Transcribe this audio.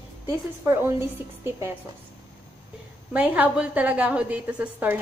This is for only 60 pesos. May habol talaga ako dito sa store.